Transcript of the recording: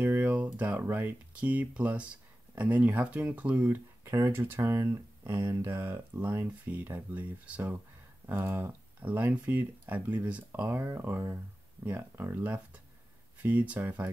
Serial.write key plus, and then you have to include carriage return and Linefeed, I believe. So line feed, I believe, is R or yeah, or left feed. Sorry if I